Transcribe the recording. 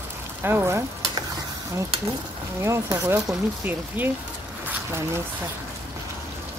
Awa mutu nyonso akoya komiservir na mesa.